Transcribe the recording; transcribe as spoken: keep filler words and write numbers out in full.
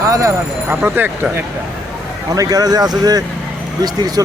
হাজার হাজার। আপনার তো একটা। একটা। অনেক গ্যারেজে আছে যে বিশ তিরিশ।